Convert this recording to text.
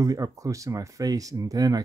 Really up close to my face, and then I